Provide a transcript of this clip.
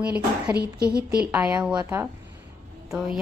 लेकिन ख़रीद के ही तिल आया हुआ था। तो।